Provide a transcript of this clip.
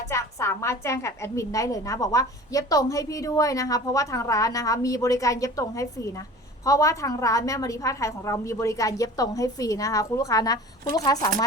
จะสามารถแจ้งกับแอดมินได้เลยนะ บอกว่าเย็บตรงให้พี่ด้วยนะคะ เพราะว่าทางร้านนะคะ มีบริการเย็บตรงให้ฟรีนะ เพราะว่าทางร้านแม่มารีผ้าไทยของเรามีบริการเย็บตรงให้ฟรีนะคะ คุณลูกค้านะ คุณลูกค้าสามารถ